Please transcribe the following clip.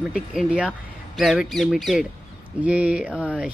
India private limited ये।